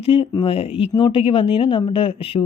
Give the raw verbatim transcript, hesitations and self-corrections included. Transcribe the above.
ഇത് ഇങ്ങോട്ടേക്ക് വന്നു കഴിഞ്ഞാൽ നമ്മുടെ ഷൂ.